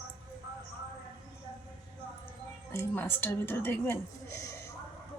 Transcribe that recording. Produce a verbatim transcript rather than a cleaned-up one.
এই মাছটার ভিতরে দেখবেন।